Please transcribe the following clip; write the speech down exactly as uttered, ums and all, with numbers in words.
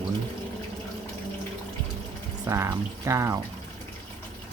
นย์ สาม เก้า